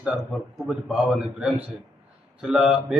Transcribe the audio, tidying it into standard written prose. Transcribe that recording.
વિસ્તાર ઉપર ખૂબ જ ભાવ અને પ્રેમ છે. છેલ્લા બે